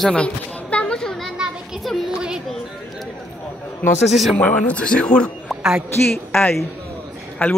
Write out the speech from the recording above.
Sí, vamos a una nave que se mueve. No sé si se mueva, no estoy seguro. Aquí hay algunos.